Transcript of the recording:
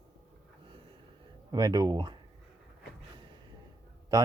มาดู